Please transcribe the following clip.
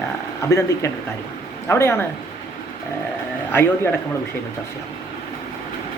അഭിനന്ദിക്കേണ്ട ഒരു കാര്യമാണ്. അവിടെയാണ് അയോധ്യ അടക്കമുള്ള വിഷയങ്ങൾ ചർച്ചയാകുന്നത്.